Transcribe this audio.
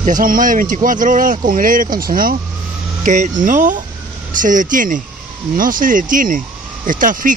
Ya son más de 24 horas con el aire acondicionado que no se detiene, no se detiene, está fijo.